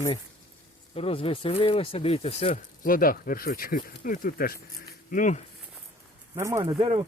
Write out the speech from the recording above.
Розвеселилося, дивіться, все в плодах вершочок. Ну і тут теж. Ну, нормально, дерево.